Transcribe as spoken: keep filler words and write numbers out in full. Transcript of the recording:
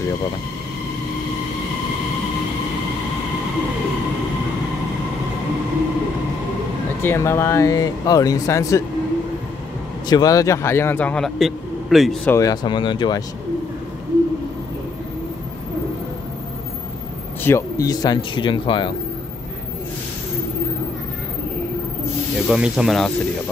六，拜拜。再见，拜拜。二零三四，请发大家海洋账号的一绿搜一下，什么人就外行。九一三区间快哦，有个没出门老师的，拜。